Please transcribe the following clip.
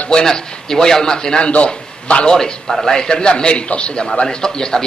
Buenas y voy almacenando valores para la eternidad, méritos se llamaban esto, y está bien.